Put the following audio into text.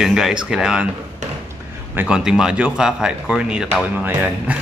Yun guys, kailangan may konting mga joke ka, kahit corny, tatawa yung mga yan.